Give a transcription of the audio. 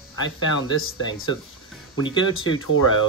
I found this thing. So when you go to Toro,